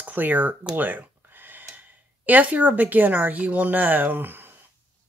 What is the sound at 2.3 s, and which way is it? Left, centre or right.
Speech, right.